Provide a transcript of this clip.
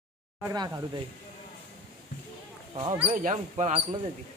बघ ना काढू ते. हा ग जाम, पण आतमध्ये ती.